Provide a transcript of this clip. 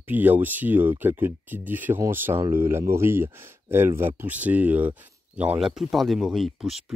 Puis il y a aussi quelques petites différences, hein. La morille, elle va pousser. Alors la plupart des morilles poussent